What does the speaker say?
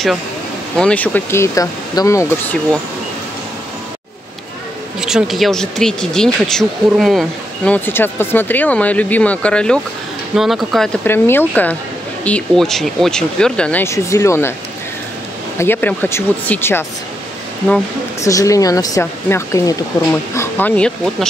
Вон еще какие-то. Да много всего. Девчонки, я уже третий день хочу хурму. Но вот сейчас посмотрела, моя любимая королек. Но она какая-то прям мелкая и очень-очень твердая. Она еще зеленая. А я прям хочу вот сейчас. Но, к сожалению, она вся мягкой, нету хурмы. А нет, вот нашла.